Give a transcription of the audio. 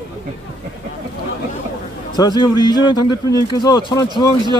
자, 지금 우리 이재명 당대표님께서 천안중앙시장.